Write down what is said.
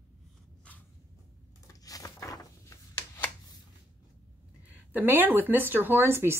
The man with Mr. Hornsby